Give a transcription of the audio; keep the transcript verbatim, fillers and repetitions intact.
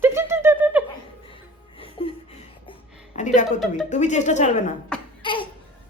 Aunty ডাকো, তুমি তুমি চেষ্টা ছাড়বে না।